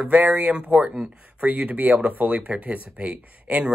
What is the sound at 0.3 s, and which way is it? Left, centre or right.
Speech, right.